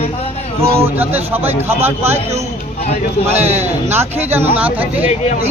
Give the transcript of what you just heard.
তো যাতে সবাই খাবার পায়, কেউ মানে না খেয়ে যেন না থাকে, এই।